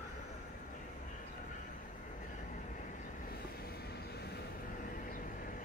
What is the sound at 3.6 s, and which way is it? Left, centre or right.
Vehicle, left.